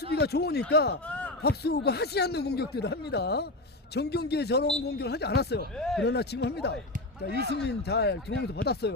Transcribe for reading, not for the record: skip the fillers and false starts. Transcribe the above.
수비가 좋으니까 박수호가 하지 않는 공격들을 합니다. 정경기에 저런 공격을 하지 않았어요. 그러나 지금 합니다. 자, 이승민 잘 들어오면서 받았어요.